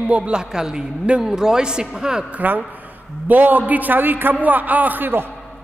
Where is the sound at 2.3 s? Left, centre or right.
Right.